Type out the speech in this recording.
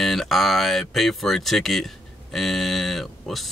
And I paid for a ticket, and what's